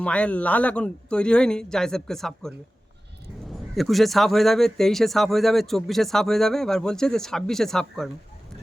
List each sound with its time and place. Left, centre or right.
0.0 s speech: centre
3.8 s speech: centre